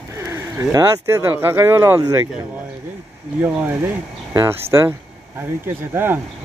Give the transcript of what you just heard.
Ha, Stetel, qayerga yo'l oldingiz aka? Uyga boraylik. Yaxshida. Habibgacha.